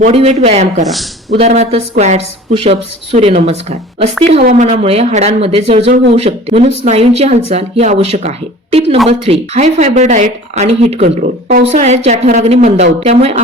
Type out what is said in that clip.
Body weight व्यायाम करा, उदाहरणार्थ स्क्वॅट्स, पुशअप्स, सूर्यनमस्कार. अस्थिर हवामानामुळे हाडांमध्ये जळजळ होऊ शकते, म्हणून स्नायूंची हालचाल ही आवश्यक आहे. Tip number 3, high fiber diet आणि हीट कंट्रोल. पावसाळ्यात जठराग्नी मंदावते, त्यामुळे.